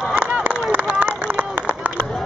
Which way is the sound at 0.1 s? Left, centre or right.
Right.